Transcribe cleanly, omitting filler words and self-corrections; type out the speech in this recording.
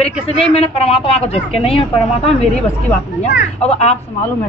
फिर किसी ने मैंने परमात्मा को झुक के नहीं है, परमात्मा मेरी बस की बात नहीं है, अब आप संभालो। मैं।